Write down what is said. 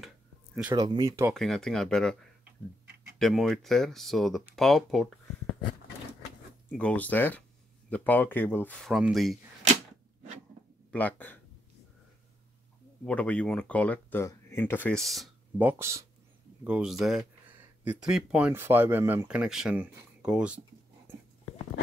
Instead of me talking, I think I better demo it there. So the power port goes there. The power cable from the black, whatever you want to call it, the interface box goes there. The 3.5 mm connection goes.